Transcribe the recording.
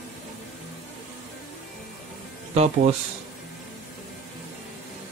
Tapos,